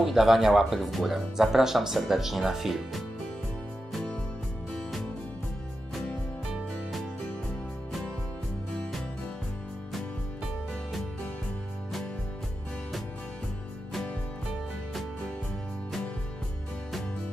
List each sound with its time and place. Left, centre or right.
0.0 s speech: centre